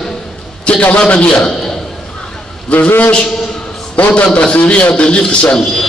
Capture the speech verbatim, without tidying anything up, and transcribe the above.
και καλά παιδιά. Βεβαίως, όταν τα θηρία αντελήφθησαν.